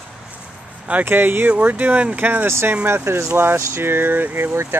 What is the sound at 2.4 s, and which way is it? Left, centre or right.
Speech, right.